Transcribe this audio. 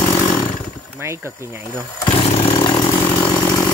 Máy cực kỳ nhạy luôn.